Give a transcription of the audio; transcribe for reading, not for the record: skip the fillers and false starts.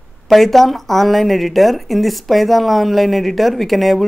Python online editor. In this Python online editor, we can able